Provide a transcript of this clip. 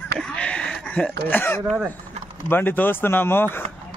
బండి తోస్తున్నాము.